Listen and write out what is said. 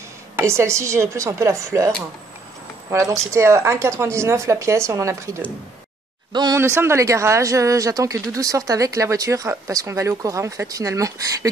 Et celle-ci, j'irais plus un peu la fleur. Voilà, donc c'était 1,99 la pièce et on en a pris deux. Bon, nous sommes dans les garages. J'attends que Doudou sorte avec la voiture parce qu'on va aller au Cora en fait finalement. Le